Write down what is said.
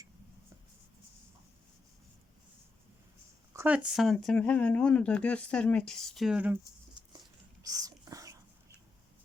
Kaç santim hemen onu da göstermek istiyorum.